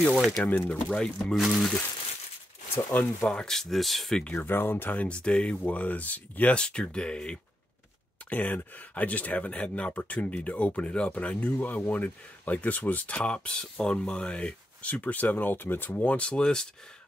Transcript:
Feel like I'm in the right mood to unbox this figure. Valentine's Day was yesterday, and I just haven't had an opportunity to open it up. And I knew I wanted, like, this was tops on my Super7 Ultimates wants list.